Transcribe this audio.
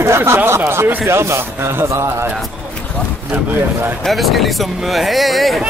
Du er jo stjerna. Du er jo stjerna. Ja, vi skulle liksom. Hei, hei, hei!